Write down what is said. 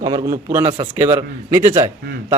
আমার কোনো পুরানা সাবস্ক্রাইবার নিতে চায়।